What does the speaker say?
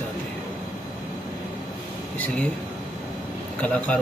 आते हैं। इसलिए कलाकार।